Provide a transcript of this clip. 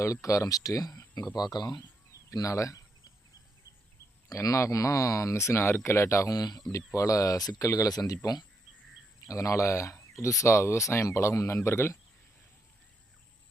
அழுக்க ஆரம்பிச்சிட்டு இங்கே பார்க்கலாம். பின்னால் என்ன ஆகும்னா மிஷினை அறுக்க லேட்டாகும். இப்படி பல சிக்கல்களை சந்திப்போம். அதனால் புதுசாக விவசாயம் பழகும் நண்பர்கள்.